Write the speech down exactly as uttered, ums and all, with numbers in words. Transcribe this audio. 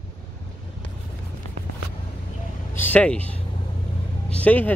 Seis. Seis.